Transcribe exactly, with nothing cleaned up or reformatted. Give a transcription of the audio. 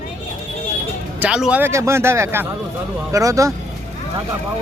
ચાલુ આવે કે બંધ આવે કામ? કરો તો.